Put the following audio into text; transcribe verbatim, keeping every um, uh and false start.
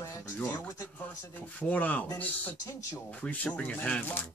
From New York for four dollars. Free shipping and handling.